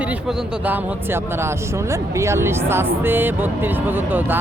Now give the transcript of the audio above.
30 পর্যন্ত দাম হচ্ছে, আপনারা শুনলেন। 42 চাচ্ছে, 32 পর্যন্ত দাম।